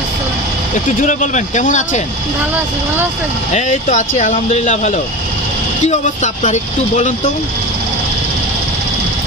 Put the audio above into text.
একটু জোরে বলবেন, কেমন আছেন? ভালো আছি, ভালো আছেন? এই তো আছি আলহামদুলিল্লাহ ভালো। কি অবস্থা আপনার একটু বলেন তো?